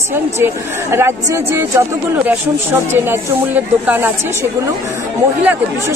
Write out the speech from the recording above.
যে রাজ্যে যে যতগুলো রেশন শপ, যে ন্যায্য মূল্যের দোকান আছে, সেগুলো মহিলাদের বিশেষ।